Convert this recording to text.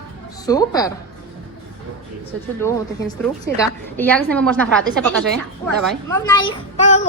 Супер! Це чудово, такі інструкції, да. І як з ними можна гратися? Покажи. Дивіться, ось, Давай. Можна їх.